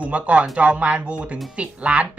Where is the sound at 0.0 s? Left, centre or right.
Right.